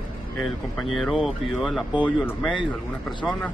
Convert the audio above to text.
El compañero pidió el apoyo de los medios, de algunas personas.